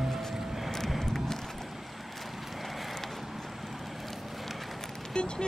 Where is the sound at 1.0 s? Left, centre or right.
Centre.